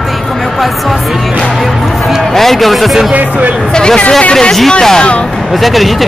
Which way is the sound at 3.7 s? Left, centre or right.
Centre.